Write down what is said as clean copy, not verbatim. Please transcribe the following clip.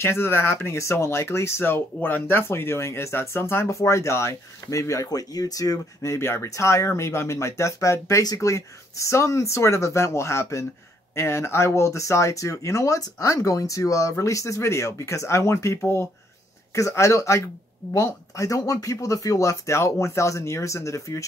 Chances of that happening is so unlikely, so what I'm definitely doing is that sometime before I die, maybe I quit YouTube, maybe I retire, maybe I'm in my deathbed, basically some sort of event will happen, and I will decide to, you know what, I'm going to release this video because I want people, because I don't want people to feel left out 1,000 years into the future.